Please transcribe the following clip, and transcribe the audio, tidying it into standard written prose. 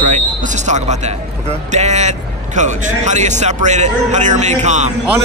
Right? Let's just talk about that. Okay. Dad, coach. How do you separate it? How do you remain calm?